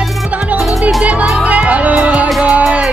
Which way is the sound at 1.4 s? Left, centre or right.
Right.